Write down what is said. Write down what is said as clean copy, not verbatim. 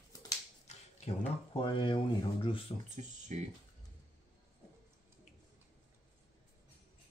Che è un'acqua e un hero, giusto? Sì.